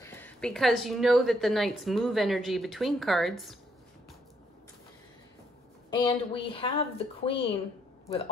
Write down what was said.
Because you know that the knights move energy between cards. And we have the queen with